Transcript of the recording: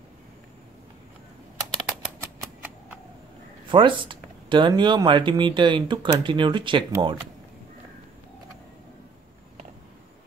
First, turn your multimeter into continuity check mode.